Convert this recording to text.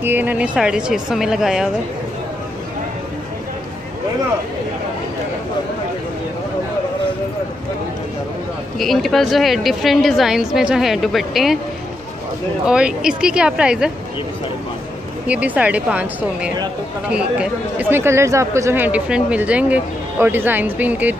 ये इन्होंने 650 में लगाया हुआ है। ये इनके पास जो है डिफरेंट डिज़ाइंस में जो है दुपट्टे हैं। और इसकी क्या प्राइस है? ये भी 550 में है। ठीक है, इसमें कलर्स आपको जो है डिफरेंट मिल जाएंगे और डिज़ाइंस भी इनके।